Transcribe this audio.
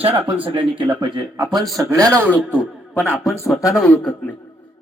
आपण सगळ्यांनी केला पाहिजे. आपण सगळ्याला ओळखतो, पण आपण स्वतःला ओळखत नाही.